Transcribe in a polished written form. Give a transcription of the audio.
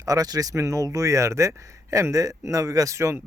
Araç resminin olduğu yerde hem de navigasyon.